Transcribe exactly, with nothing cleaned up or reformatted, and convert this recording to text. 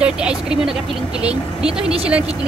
Dirty ice cream yung nagakiling-kiling. Dito hindi sila nakikiling.